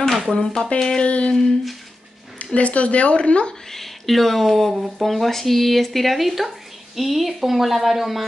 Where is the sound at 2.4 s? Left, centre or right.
Left.